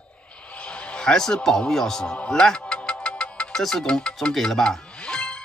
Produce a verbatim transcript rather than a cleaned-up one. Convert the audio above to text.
还是宝物钥匙，来，这次总总给了吧？